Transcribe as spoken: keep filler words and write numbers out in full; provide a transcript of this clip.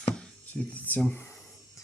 Світиться.